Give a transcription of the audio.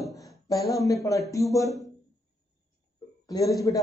पहला हमने पढ़ा ट्यूबर, क्लियर है जी बेटा?